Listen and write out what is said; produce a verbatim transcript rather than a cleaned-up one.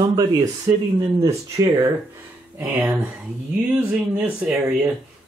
Somebody is sitting in this chair and using this area.